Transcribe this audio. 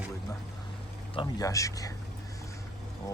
Видно. Там ящики.